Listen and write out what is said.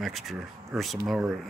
extra or some more